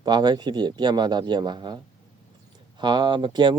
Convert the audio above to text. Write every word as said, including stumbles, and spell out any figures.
ဘာပဲဖြစ်ဖြစ်ပြန်ပါသာပြန်ပါဟာ။ဟာမပြန်။